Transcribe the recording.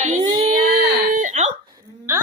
เนี่ย เอ้า